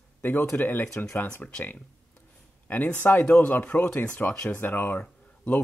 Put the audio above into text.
They go to the electron transport chain. And inside those are protein structures that are low